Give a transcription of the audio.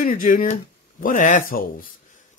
Jr. What assholes.